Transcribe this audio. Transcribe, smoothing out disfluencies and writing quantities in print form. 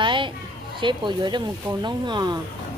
Đấy, seb puas yuav coj mus kaus noob os.